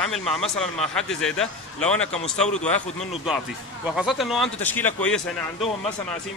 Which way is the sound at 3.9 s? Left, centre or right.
Centre.